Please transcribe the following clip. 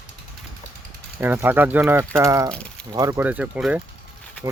এখানে থাকার জন্য একটা ঘর করেছে কুঁড়ে।